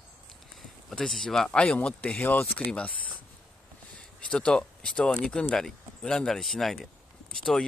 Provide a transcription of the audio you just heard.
私たちは愛を持って平和を作ります。人と人を憎んだり恨んだりしないで、人を